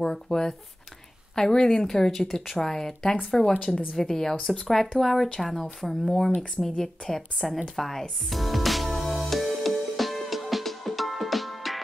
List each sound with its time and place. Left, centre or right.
0.0 s speech: centre
8.3 s music: centre